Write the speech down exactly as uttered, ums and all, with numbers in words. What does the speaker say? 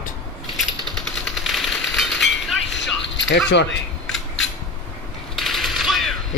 Headshot.